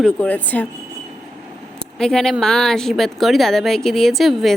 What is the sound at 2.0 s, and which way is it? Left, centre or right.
A woman's voice, centre.